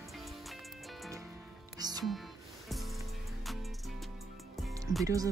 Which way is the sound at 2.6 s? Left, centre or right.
Centre.